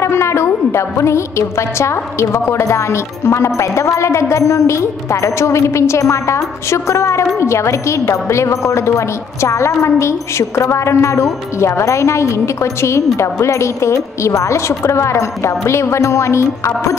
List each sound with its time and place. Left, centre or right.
0.0 s music: left
1.8 s a woman's voice: left